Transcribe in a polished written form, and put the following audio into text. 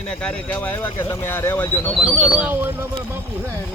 એને કાર્ય કહેવા આવ્યા કે તમે આ રહેવા દો ને અમારું કરો.